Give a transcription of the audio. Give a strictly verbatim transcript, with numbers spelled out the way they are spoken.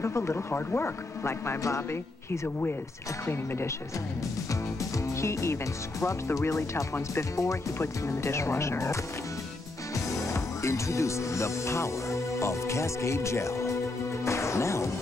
Of a little hard work. Like my Bobby, he's a whiz at cleaning the dishes. He even scrubs the really tough ones before he puts them in the dishwasher. Introducing the power of Cascade Gel. Now.